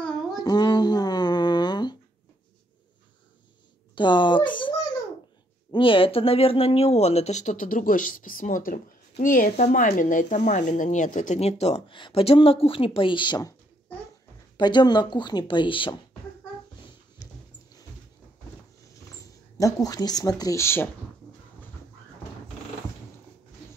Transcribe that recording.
Угу. Так. Не, это, наверное, не он. Это что-то другое. Сейчас посмотрим. Не, это мамина, это мамина. Нет, это не то. Пойдем на кухне поищем. Пойдем на кухне поищем. На кухне смотри еще.